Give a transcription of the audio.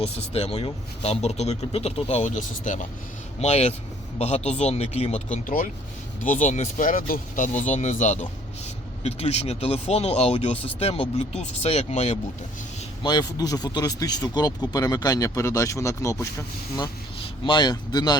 Системою. Там бортовий комп'ютер, тут аудіосистема. Має багатозонний клімат-контроль, двозонний спереду та двозонний ззаду. Підключення телефону, аудіосистема, Bluetooth, все як має бути. Має дуже футуристичну коробку перемикання передач, вона кнопочка. Має динамік.